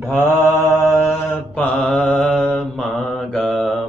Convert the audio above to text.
धा पा मा गा।